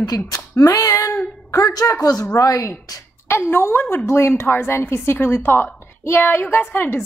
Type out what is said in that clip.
Thinking, man, Kerchak was right. And no one would blame Tarzan if he secretly thought, yeah, you guys kind of